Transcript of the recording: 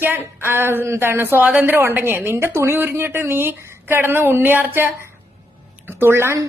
എന്താണ് സ്വാതന്ത്ര്യം ഉണ്ടെങ്കിൽ നിന്റെ തുണി ഉരിഞ്ഞിട്ട് നീ കിടന്ന് ഉണ്ണിയാർച്ച തുള്ളാൻ.